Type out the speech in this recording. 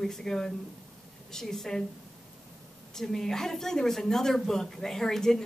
Weeks ago, and she said to me, I had a feeling there was another book that Harry didn't.